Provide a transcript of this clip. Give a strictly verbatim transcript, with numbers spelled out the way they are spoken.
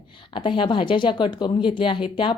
आता ह्या भाज्या ज्या कट करून घेतल्या आहेत त्या.